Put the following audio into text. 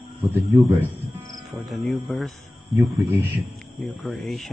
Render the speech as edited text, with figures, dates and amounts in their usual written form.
For the new birth, For the new birth, new creation. New creation.